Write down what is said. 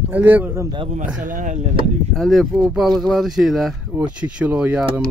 Əliyev, Vurdum da bu məsələni həll elədik. Əliyev, o balıqları şeylə, o 2 kilo yarımlıq.